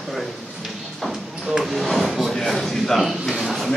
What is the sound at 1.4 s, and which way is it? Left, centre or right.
Speech, centre.